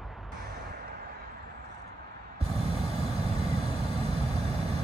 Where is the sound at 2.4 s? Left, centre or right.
Centre.